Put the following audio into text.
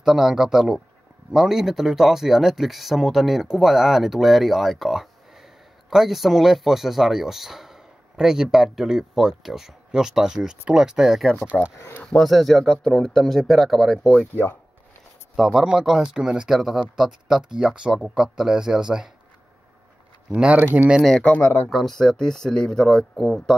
Tänään katsellut. Mä oon ihmetellyt yhtä asiaa. Netflixissä muuten niin kuva ja ääni tulee eri aikaa. Kaikissa mun leffoissa ja sarjoissa. Breaking Bad oli poikkeus. Jostain syystä. Tuleeko teidän, kertokaa. Mä oon sen sijaan kattonut nyt tämmöisiä Peräkamarin poikia. Tää on varmaan 20. kerta tätkin jaksoa, kun kattelee siellä se närhi menee kameran kanssa ja tissiliivit roikkuu.